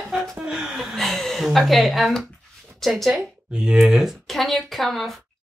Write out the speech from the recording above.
Okay, JJ? Yes. Can you come up